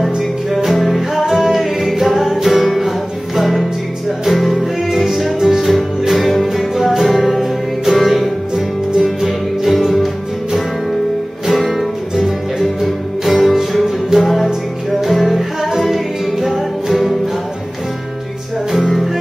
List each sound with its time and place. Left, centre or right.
0.7 s music: centre
1.2 s music: centre
1.5 s music: centre
4.3 s music: centre
5.7 s music: centre
7.9 s music: centre
8.5 s music: centre
11.4 s music: centre
13.2 s music: centre
18.7 s music: centre